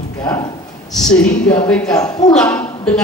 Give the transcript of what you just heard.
Sehingga mereka pulang dengan.